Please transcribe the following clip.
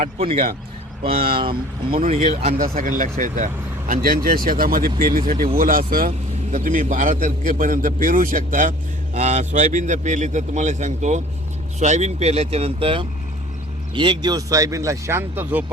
आटपून घ्या. म्हणून हे अंदाज सगळ्यांना लक्षात यायचा. आणि ज्यांच्या शेतामध्ये पेरणीसाठी ओलं असं तर तुम्ही 12 तारखेपर्यंत पेरू शकता. सोयाबीन जर पेरली तर तुम्हाला सांगतो, सोयाबीन पेरल्याच्या नंतर एक दिवस सोयाबीनला शांत झोप.